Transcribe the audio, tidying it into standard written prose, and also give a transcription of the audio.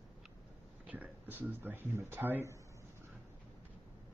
Okay, this is the hematite.